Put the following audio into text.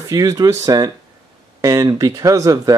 Refused was sent, and because of that,